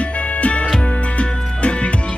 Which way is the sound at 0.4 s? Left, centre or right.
Left.